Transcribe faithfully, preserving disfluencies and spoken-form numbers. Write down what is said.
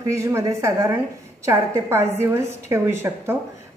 फ्रीजमध्ये साधारण चार ते पाच दिवस ठेवू शकतो.